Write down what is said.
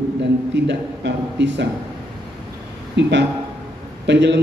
Dan tidak partisan. 4.